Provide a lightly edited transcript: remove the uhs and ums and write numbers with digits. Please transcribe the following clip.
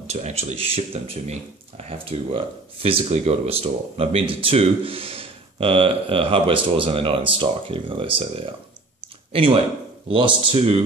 To actually ship them to me, I have to physically go to a store. And I've been to two hardware stores and they're not in stock, even though they say they are. Anyway, lost two.